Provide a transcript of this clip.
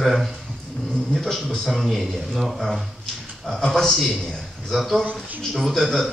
Не то чтобы сомнение, но опасение за то, что вот эта